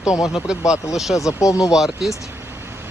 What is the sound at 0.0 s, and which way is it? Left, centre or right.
Speech, centre.